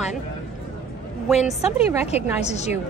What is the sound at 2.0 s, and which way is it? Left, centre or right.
Speech, centre.